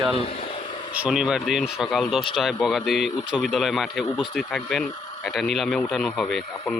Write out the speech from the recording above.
শনিবার দিন সকাল 10টায় বগাদি উচ্চ বিদ্যালয় মাঠে উপস্থিত থাকবেন। এটা নিলামে উঠানো হবে। আপন।